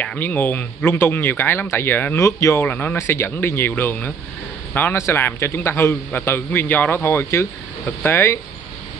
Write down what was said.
Chạm với nguồn lung tung nhiều cái lắm, tại vì nước vô là nó sẽ dẫn đi nhiều đường nữa, nó sẽ làm cho chúng ta hư, là từ cái nguyên do đó thôi. Chứ thực tế.